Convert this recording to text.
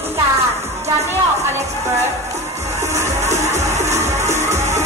การดานิเอล อเล็กซ์เบิร์ก